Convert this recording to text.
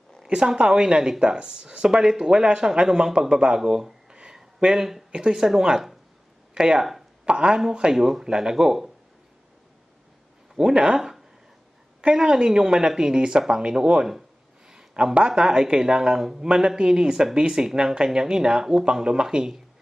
Isang tao ay naligtas, subalit wala siyang anumang pagbabago. Well, ito'y salungat. Kaya, paano kayo lalago? Una, kailangan ninyong manatili sa Panginoon. Ang bata ay kailangang manatili sa bisig ng kanyang ina upang lumaki.